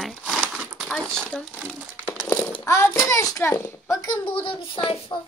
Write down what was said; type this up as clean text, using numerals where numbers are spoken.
Açtım. Arkadaşlar bakın burada bir sayfa.